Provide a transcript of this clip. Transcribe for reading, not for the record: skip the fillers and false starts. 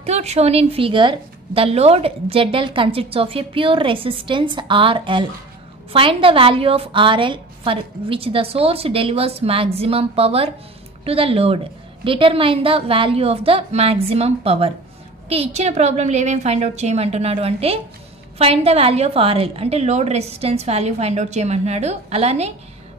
Circuit shown in figure, the load ZL consists of a pure resistance RL. Find the value of RL for which the source delivers maximum power to the load. Determine the value of the maximum power. Okay, ఇచ్చిన ప్రాబ్లంలో ఏమేమి find out చేయమంటున్నాడు అంటే find the value of RL అంటే load resistance value find out చేయమంటున్నాడు. అలానే